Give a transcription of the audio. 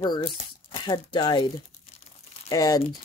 Had died, and